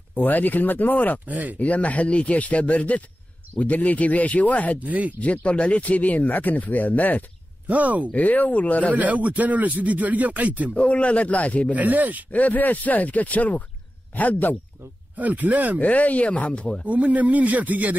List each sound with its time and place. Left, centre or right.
0.1 s speech: left
1.2 s speech: right
1.6 s speech: left
4.8 s speech: right
5.2 s speech: left
7.6 s speech: right
8.1 s speech: left
8.9 s speech: right
10.8 s speech: left
11.7 s speech: right
12.3 s speech: left
15.1 s speech: right
15.8 s speech: left
16.8 s speech: right